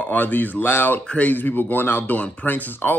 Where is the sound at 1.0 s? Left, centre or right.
Left.